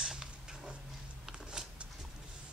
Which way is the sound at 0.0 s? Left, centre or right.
Centre.